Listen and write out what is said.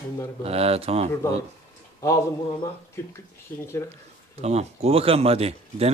Bunları böyle. He, tamam. Şuradan aldım bunu ama küt küt şeyin içine. Tamam. Koy bakalım hadi. Dene.